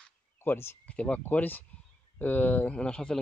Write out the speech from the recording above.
corzi, câteva corzi, în așa fel.